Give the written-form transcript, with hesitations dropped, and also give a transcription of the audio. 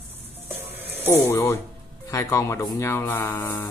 Ôi ôi, hai con mà đụng nhau là.